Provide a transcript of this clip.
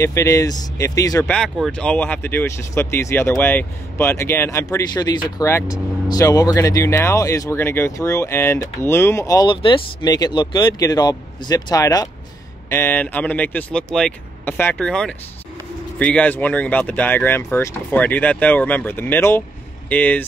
If these are backwards, all we'll have to do is just flip these the other way. But again, I'm pretty sure these are correct. So what we're gonna do now is we're gonna go through and loom all of this, make it look good, get it all zip tied up, and I'm gonna make this look like a factory harness. For you guys wondering about the diagram first, before I do that though, remember the middle is